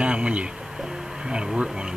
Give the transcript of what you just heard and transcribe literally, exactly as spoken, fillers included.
Time when you try to work one of